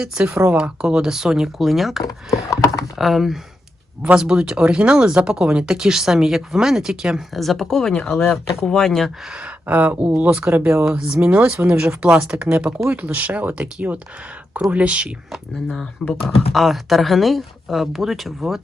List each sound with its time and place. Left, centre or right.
0.0 s speech: centre
2.0 s computer keyboard: left
3.0 s speech: centre
4.0 s speech: centre
7.3 s speech: centre
9.3 s speech: right
10.8 s speech: centre
14.7 s speech: right
15.5 s speech: centre
16.2 s speech: centre